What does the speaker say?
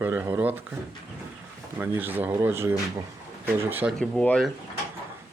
Перегородка. На ніч загороджуємо, бо теж всяке буває.